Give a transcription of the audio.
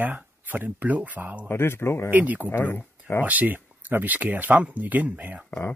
Er for den blå farve. Og det er det blå, der er. Indigo blå. Ja. Og se, når vi skærer svampen igennem her,